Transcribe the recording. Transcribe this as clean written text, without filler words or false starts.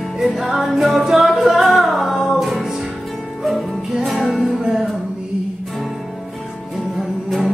And I know dark clouds gather round me, and I know.